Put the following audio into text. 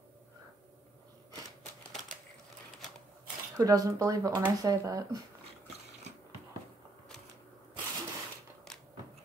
Who doesn't believe it when I say that?